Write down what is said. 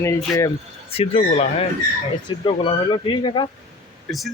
এই যে ছিদ্রগুলা, হ্যাঁ, এই ছিদ্রগুলা হলো কি কাকা?